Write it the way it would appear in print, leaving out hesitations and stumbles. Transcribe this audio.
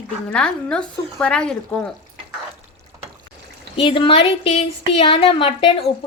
இன்னும் சூப்பராக இருக்கும். இது மாதிரி டேஸ்டியான மட்டன் உப்பு.